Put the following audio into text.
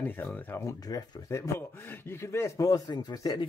Anything on it. I won't drift with it, but you could race most things with it. And if